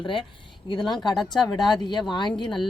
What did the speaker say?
இதெல்லாம் கிடச்சா விடாதீங்க, வாங்கி நல்லா.